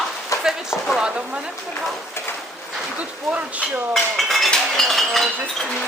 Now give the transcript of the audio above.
Це від шоколада в мене фольга. І тут поруч ці жестяні.